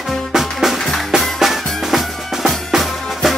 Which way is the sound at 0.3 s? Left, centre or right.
Centre.